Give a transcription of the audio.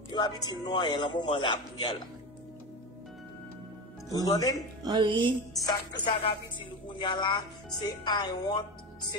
Yo pa itil nou anyen lan moman la kounya la. Ou tande m? Wi. Sa k ap itil kounya la, se I want, se.